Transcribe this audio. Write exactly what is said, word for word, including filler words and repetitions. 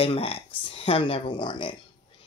Max. I've never worn it.